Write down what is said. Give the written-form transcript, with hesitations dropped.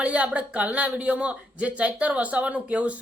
મળીએ આપણે કાલના વિડીયોમાં, જે ચૈતર વસાવાનું કેવું.